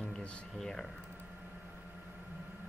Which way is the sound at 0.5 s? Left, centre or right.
Centre.